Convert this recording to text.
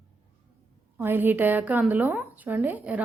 Oil heat అయ్యాక అందులో చూడండి.